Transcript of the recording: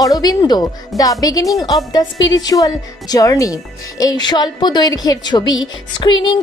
Aurobindo the beginning of the spiritual journey এই স্বল্প দৈর্ঘ্যের ছবি স্ক্রিনিং।